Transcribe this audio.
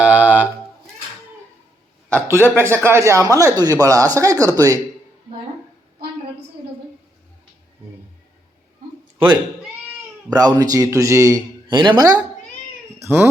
अरे तुझ्यापेक्षा काळजी आम्हाला आहे तुझी बाळा, असं काय करतोय? बाळा, पांढरा कसं आहे डबल? होय, ब्राउनीची तुझी है ना बाळा? हो.